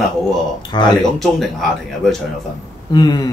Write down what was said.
係好喎，但係嚟講中庭下庭又俾佢搶咗分。